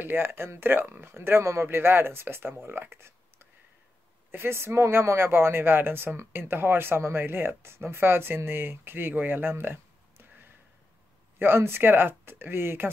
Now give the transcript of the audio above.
En dröm. En dröm om att bli världens bästa målvakt. Det finns många, många barn i världen som inte har samma möjlighet. De föds in i krig och elände. Jag önskar att vi kan.